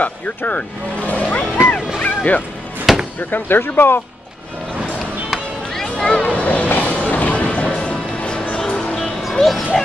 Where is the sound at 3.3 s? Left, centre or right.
Left.